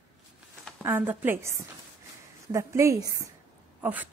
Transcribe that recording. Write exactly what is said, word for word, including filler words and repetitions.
And the place the place of.